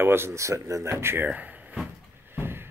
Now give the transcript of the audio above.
I wasn't sitting in that chair.